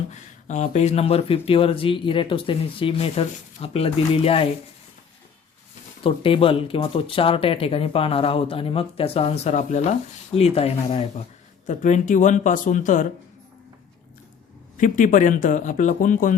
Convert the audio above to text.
Page number 50वर जी इरॅटोस्थेनिसची method आपल्याला दिलेली आहे, तो टेबल किंवा तो चार्ट या ठिकाणी पाहणार आहोत आणि मग त्याचा आन्सर आपल्याला लिहिता येणार आहे. पहा, तर 21पासून तर 50पर्यंत आपल्याला कोणकोण